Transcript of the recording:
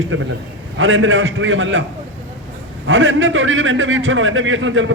ഇഷ്ടമില്ല. അതെന്റെ രാഷ്ട്രീയമല്ല, അതെന്റെ തൊഴിലും എന്റെ വീക്ഷണവും. എന്റെ വീക്ഷണം ചിലപ്പോൾ.